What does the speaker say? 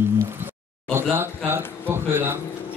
Od lat kark pochylam.